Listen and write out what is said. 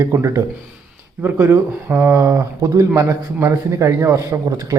കൊണ്ടിട്ട് ഇവർക്കൊരു പൊതുവിൽ മനസ്സിന് കഴിഞ്ഞ വർഷം കുറച്ച്.